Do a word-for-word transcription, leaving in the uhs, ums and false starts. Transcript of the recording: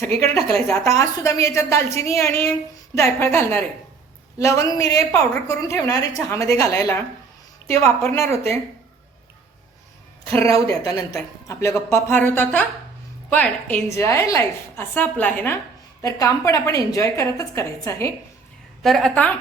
सगळीकडे ढकलायचं. आता आज सुद्धा मी याच्यात दालचिनी आणि जायफळ घालणार आहे. लवंग मिरे पावडर करून ठेवणार आहे चहामध्ये घालायला, ते वापरणार होते. खरं राहू दे आता नंतर. आपल्या गप्पा फार होतात हा, पण एन्जॉय लाईफ असं आपलं आहे ना, तर काम पण आपण एन्जॉय करतच करायचं आहे. तर आता.